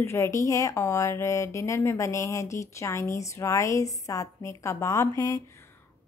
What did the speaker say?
Ready है और dinner में बने हैं जी चाइनीज़ राइस, साथ में कबाब हैं।